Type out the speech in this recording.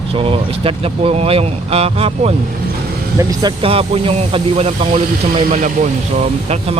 So start na po ngayong kahapon. Nag-start kahapon yung Kadiwa ng Pangulo dito sa may Malabon. So tara.